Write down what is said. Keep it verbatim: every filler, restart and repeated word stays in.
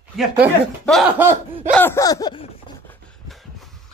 Gel gel.